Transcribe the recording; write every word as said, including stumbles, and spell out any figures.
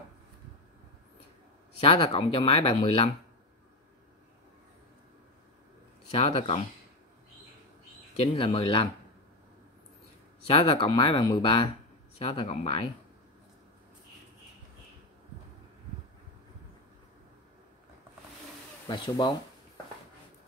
sáu ta cộng cho máy bằng mười lăm. sáu ta cộng chín là mười lăm. sáu ta cộng máy bằng mười ba. sáu ta cộng bảy. Bài số bốn.